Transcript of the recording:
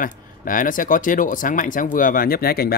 Đấy, nó sẽ có chế độ sáng mạnh, sáng vừa và nhấp nháy cảnh báo.